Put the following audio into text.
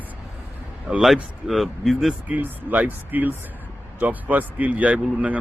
Life, business skills, life skills, jobs for skill, যাই বলুন না কেন।